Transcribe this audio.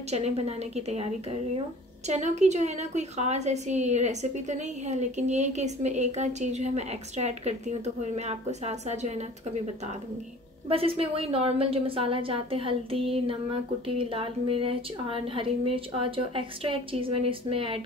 चने बनाने की तैयारी कर रही हूँ। चनों की जो है ना कोई ख़ास ऐसी रेसिपी तो नहीं है, लेकिन ये है कि इसमें एक आध चीज़ जो है मैं एक्स्ट्रा ऐड करती हूँ, तो फिर मैं आपको साथ साथ जो है ना कभी बता दूँगी। बस इसमें वही नॉर्मल जो मसाला जाते हैं, हल्दी, नमक, कुटी हुई लाल मिर्च और हरी मिर्च, और जो एक्स्ट्रा एक चीज़ मैंने इसमें ऐड।